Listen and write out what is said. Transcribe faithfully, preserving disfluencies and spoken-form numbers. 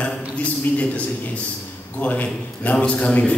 This minute, I said, yes, go ahead. Now it's coming.